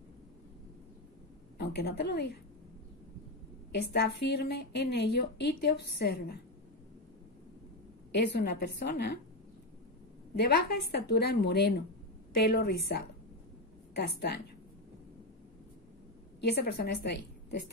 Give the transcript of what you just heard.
Aunque no te lo diga. Está firme en ello y te observa. Es una persona de baja estatura, moreno, pelo rizado, castaño. Y esa persona está ahí, te está